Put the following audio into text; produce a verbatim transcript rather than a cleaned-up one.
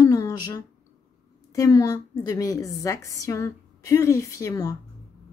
Mon ange, témoin de mes actions, purifiez-moi.